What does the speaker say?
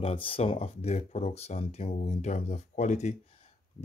That some of the products on Temu in terms of quality.